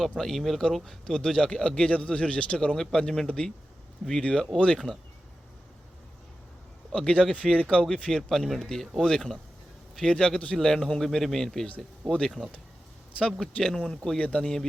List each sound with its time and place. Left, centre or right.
0.2 s speech: centre
1.0 s speech: centre
6.9 s speech: centre
7.2 s speech: centre
7.4 s speech: centre
8.3 s speech: centre
13.4 s speech: centre